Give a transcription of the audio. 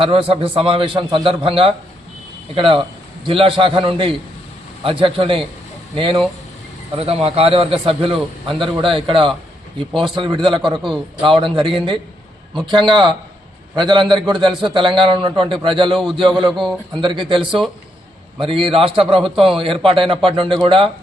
సర్వసభ్య సమావేశం సందర్భంగా ఇక్కడ జిల్లా శాఖ నుండి అధ్యక్షుని నేను, తర్వాత మా కార్యవర్గ సభ్యులు అందరూ కూడా ఇక్కడ ఈ పోస్టర్ల విడుదల కొరకు రావడం జరిగింది. ముఖ్యంగా ప్రజలందరికీ కూడా తెలుసు, తెలంగాణలో ఉన్నటువంటి ప్రజలు, ఉద్యోగులకు అందరికీ తెలుసు. మరి ఈ రాష్ట్ర ప్రభుత్వం ఏర్పాటైనప్పటి నుండి కూడా.